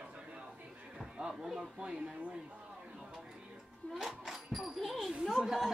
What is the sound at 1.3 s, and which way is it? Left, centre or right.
Music, centre.